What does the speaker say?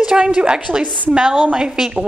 Trying to actually smell my feet.